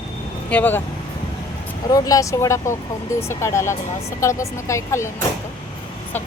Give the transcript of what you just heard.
हे बघा, रोडला असे वडापाव खाऊन दिवस काढायला लागला. सकाळपासून काही खाल्लं नव्हतं.